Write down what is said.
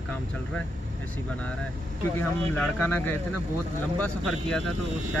काम चल रहा है, ऐसी बना रहा है। क्योंकि हम लाड़काना गए थे ना, बहुत लंबा सफ़र किया था, तो उस।